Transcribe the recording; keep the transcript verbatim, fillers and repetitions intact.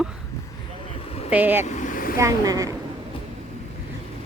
แตกย่างหนา